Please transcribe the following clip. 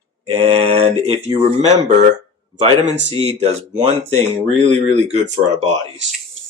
And if you remember, vitamin C does one thing really, really good for our bodies.